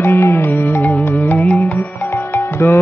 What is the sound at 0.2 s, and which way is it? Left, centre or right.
Music, left.